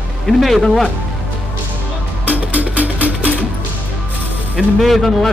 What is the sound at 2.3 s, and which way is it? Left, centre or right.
Music, right.